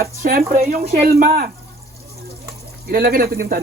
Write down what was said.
At syempre, yung shelma. Ilalagay natin yung